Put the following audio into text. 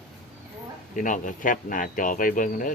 พี่น้องก็แคปหน้าจอไปเบิ่งเด้อ